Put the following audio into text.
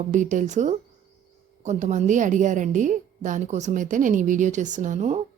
Details కొంతమంది అడిగారండి, దానికోసం అయితే నేను ఈ వీడియో చేస్తున్నాను.